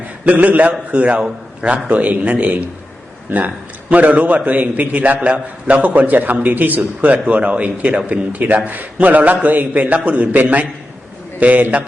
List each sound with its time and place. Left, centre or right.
0.3 s a man's voice: right